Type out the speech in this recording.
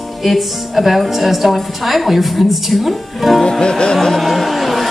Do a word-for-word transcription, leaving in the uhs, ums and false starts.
It's about uh, stalling for time while your friends tune.